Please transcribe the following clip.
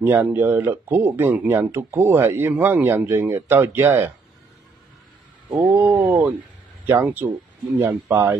Nyanc yaac la'kuqv mingh, nyanc duqv kuv haic, i hmuangv nyanc nzengc yietc dauh njaih. O, jangx zuqc nyanc baac